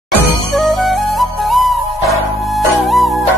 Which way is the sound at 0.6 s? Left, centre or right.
Centre.